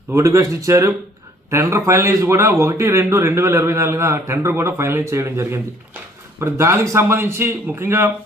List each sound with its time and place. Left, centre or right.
0.1 s a man's voice: right